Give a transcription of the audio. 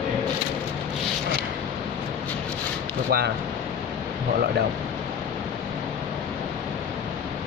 Bước 3 gọi loại đầu.